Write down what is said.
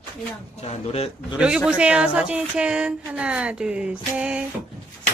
자, 노래 여기 보세요. 시작할까요? 서진이, 채은. 하나, 둘, 셋.